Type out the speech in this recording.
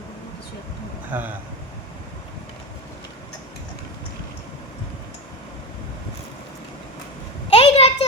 কিছু একটা। হ্যাঁ। এই হচ্ছে।